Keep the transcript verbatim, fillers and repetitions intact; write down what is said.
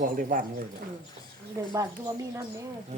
บอกเลขบ้านเลย เออเรื่องบ้านคือว่ามีน้ำแน่